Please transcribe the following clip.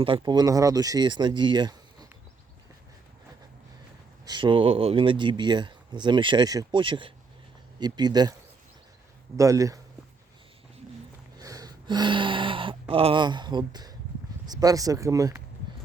Так, по винограду ще є надія, що він одіб'є заміщаючих почек і піде далі. А от з персиками.